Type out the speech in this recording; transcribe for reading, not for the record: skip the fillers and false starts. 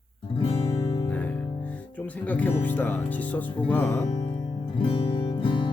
네, 좀 생각해 봅시다. G sus4가.